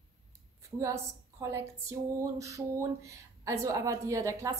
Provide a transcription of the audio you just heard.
Frühjahrskollektion schon. Also aber der klassische